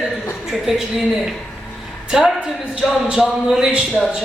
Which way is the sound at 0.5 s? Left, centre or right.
Centre.